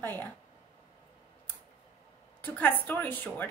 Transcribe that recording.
Apa ya? To cut story short,